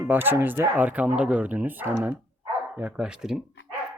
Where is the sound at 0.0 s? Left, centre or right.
Right; by 3.4 s centre.